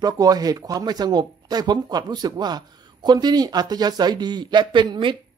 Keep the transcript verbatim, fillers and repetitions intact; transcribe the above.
เพราะกลัวเหตุความไม่สงบ แต่ผมกลับรู้สึกว่า คนที่นี่อัธยาศัยดีและเป็นมิตร